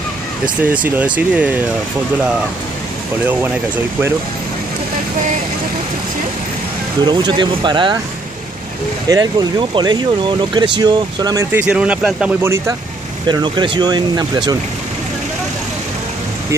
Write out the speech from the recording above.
Este es Siloé City, al fondo la Colegio Juana de Caicedo y Cuero. ¿Qué tal fue esa construcción? Duró mucho tiempo parada. Era el mismo colegio, no creció, solamente hicieron una planta muy bonita, pero no creció en ampliación. Y